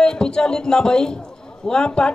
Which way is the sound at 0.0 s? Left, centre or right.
Left.